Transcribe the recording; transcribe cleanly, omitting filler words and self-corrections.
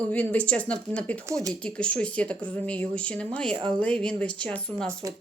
Він весь час на підході, тільки щось, я так розумію, його ще немає, але він весь час у нас. От.